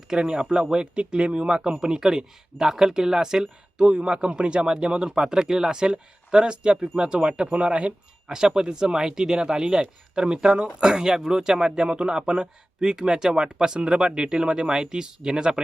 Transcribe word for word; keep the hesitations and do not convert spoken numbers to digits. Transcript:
शेतकऱ्यांनी आपला वैयक्तिक क्लेम विमा कंपनीकडे दाखल केलेला असेल, तो विमा कंपनीच्या माध्यमातून पात्र केलेला असेल तरच त्या पीक विम्याचं वाटप होणार आहे, अशा पद्धतीचं माहिती देण्यात आलेली आहे. तर मित्रांनो, या व्हिडिओच्या माध्यमातून आपण पीक विम्याच्या वाटपासंदर्भात डिटेलमध्ये माहिती घेण्याचा प्रयत्न.